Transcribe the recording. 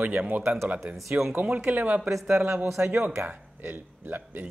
Llamó tanto la atención como el que le va a prestar la voz a Yoka, el